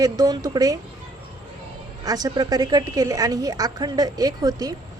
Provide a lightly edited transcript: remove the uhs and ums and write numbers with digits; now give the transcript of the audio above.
हे दोन तुकडे अशा प्रकारे कट केले आणि ही अखंड एक होती.